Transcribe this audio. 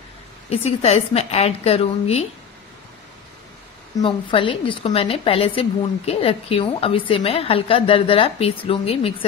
इसी के साथ इसमें ऐड करूंगी मूंगफली, जिसको मैंने पहले से भून के रखी हूँ। अब इसे मैं हल्का दरदरा पीस लूंगी मिक्सर।